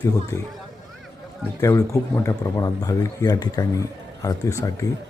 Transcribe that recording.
होते आणि त्यावेळी खूप मोठ्या प्रमाणात भाविक या ठिकाणी आरतीसाठी.